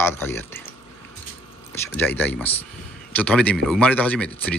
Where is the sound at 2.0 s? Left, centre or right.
Centre.